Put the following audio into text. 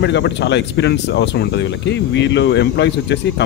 కాబట్టి చాలా ఎక్స్పీరియన్స్ అవసరం ఉంటుంది వీళ్ళకి. వీళ్ళు ఎంప్లాయీస్ వచ్చేసి.